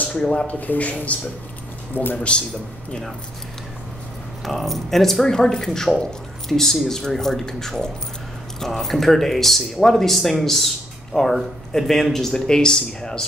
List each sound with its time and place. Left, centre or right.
0.5 s speech: left
2.1 s speech: left
4.5 s speech: centre